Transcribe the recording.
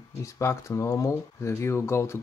It's back to normal. If you go to